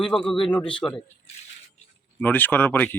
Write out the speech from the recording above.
দুই পক্ষকে নোটিশ করে। নোটিশ করার পরে কি?